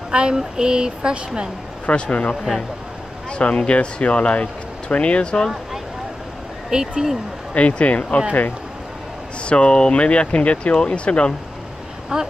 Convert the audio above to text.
I'm a freshman. Freshman, okay. Yeah. So I'm guess you're like 20 years old? 18. 18, okay. So maybe I can get your Instagram.